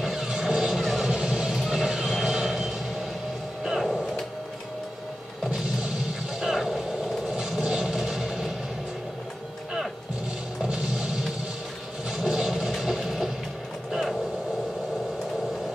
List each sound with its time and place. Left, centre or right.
0.0 s vehicle: centre
3.6 s a sound: centre
6.4 s vehicle: centre
10.6 s music: centre
12.1 s vehicle: centre